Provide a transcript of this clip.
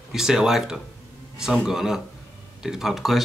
You said wife though. Something going on. Did he pop the question?